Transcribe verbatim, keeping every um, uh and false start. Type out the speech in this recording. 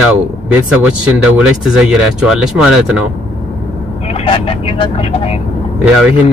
ያው ቤተሰቦችሽን ደውለሽ ትዘይሪያቸዋለሽ ማለት ነው። ኢንሻአላህ። ጀዛከላህ ኸይር። ያው ይሄን።